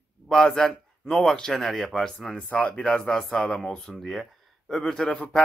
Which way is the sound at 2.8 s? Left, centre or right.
Centre.